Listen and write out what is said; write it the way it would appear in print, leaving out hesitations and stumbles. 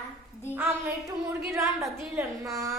আমরা একটু মুরগির রান্না দিলেন না।